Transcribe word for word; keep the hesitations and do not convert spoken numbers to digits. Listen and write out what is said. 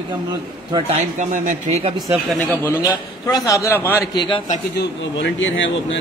हम लोग थोड़ा टाइम कम है, मैं ट्रे का भी सर्व करने का बोलूंगा। थोड़ा सा आप जरा वहां रखिएगा ताकि जो वॉलंटियर हैं वो अपना।